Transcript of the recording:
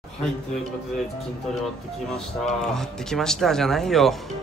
はい、ということで筋トレ終わってきました。終わってきましたじゃないよ。